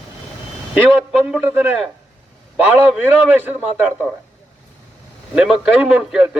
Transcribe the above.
ಇವತ್ತು ಬಂದ್ಬಿಟ್ಟಿದ್ದಾನೆ, ಬಹಳ ವೀರಾವೇಶದ ಮಾತಾಡ್ತವ್ರೆ. ನಿಮ್ಮ ಕೈ ಮುಗಿದು ಕೇಳ್ತೀನಿ.